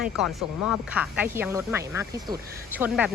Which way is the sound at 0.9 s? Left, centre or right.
Centre.